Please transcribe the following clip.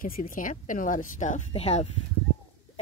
Can see the camp and a lot of stuff. They have